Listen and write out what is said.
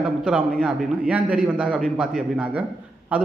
முத்துராமலிங்கம் அப்படின்னு ஏன் தேடி வந்தாங்க அப்படின்னு பார்த்தீங்க அப்படின்னாக்க, அது.